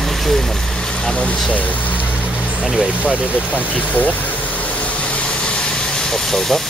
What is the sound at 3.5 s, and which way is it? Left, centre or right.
Speech, left.